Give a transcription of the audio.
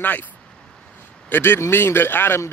Knife. It didn't mean that Adam